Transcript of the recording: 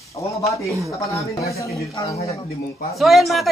Ako mabati, tapan namin. So ayan mga.